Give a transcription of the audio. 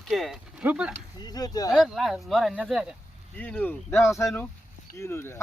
কে? কি হয়েছে? লড়াই না যায়। কি নু? দেহ সাইনু। কি নু রে?